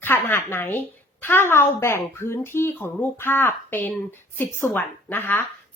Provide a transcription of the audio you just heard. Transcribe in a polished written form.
ขนาดไหน ถ้าเราแบ่งพื้นที่ของรูปภาพเป็น 10 ส่วนนะคะ